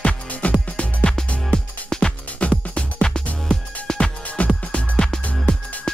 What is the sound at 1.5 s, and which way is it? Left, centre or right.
Music, centre.